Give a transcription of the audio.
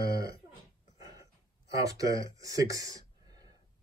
After 6.